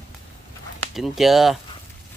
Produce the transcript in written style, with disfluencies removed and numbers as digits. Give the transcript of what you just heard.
Chín chưa?